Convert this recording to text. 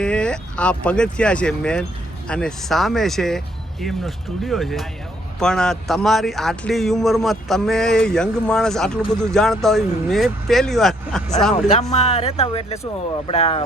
આ પગથિયા છે મેન, અને સામે છે એમનો સ્ટુડિયો છે. પણ તમારી આટલી ઉંમરમાં તમે યંગ માણસ આટલું બધું જાણતા હોય, મેં પહેલી વાર સાંભળ્યું. ગામમાં રહેતા હોય એટલે શું આપણા.